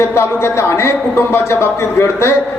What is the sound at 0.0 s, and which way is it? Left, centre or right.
A man's voice, left.